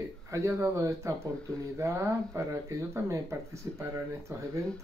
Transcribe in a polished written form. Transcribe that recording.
Haya dado esta oportunidad para que yo también participara en estos eventos.